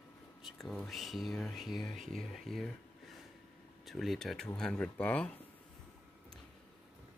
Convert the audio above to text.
Let's go here, here, here, here. 2 liter, 200 bar.